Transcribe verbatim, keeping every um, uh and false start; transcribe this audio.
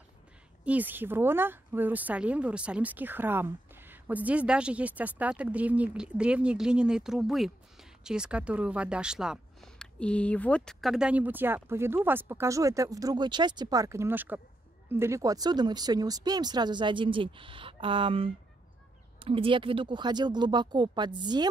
Из Хеврона в Иерусалим, в Иерусалимский храм. Вот здесь даже есть остаток древней, древней глиняной трубы, через которую вода шла. И вот когда-нибудь я поведу вас, покажу это в другой части парка, немножко далеко отсюда, мы все не успеем сразу за один день, где акведук уходил глубоко под землю.